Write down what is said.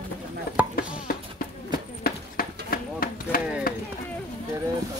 Ok.